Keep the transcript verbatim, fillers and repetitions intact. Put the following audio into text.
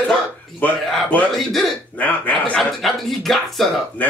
Up. But but he did it. Now, now I think, I think, I think he got set up. Now.